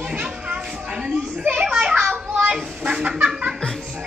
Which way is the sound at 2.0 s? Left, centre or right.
Right.